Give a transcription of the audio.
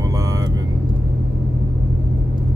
Live and.